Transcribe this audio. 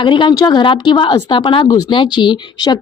नागरिकांच्या घरात किंवा आस्थापनात घुसण्याची शक्यता.